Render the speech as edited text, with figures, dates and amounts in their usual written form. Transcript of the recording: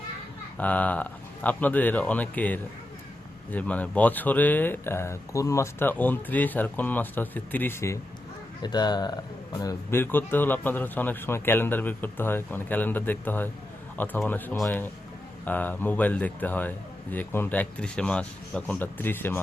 আপনাদের অনেকের যে মানে বছরে কোন মাসটা 29 আর কোন মাসটা হচ্ছে 30-এ, এটা মানে বের করতে হলে আপনাদের হচ্ছে অনেক সময় ক্যালেন্ডার বের করতে হয়, মানে ক্যালেন্ডার দেখতে হয়, অথবা অনেক সময় মোবাইল দেখতে হয় যে কোনটা 31শে মাস বা কোনটা 30শে মাস।